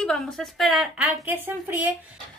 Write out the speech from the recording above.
Y vamos a esperar a que se enfríe.